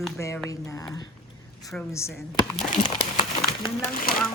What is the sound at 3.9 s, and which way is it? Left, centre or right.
Speech, left.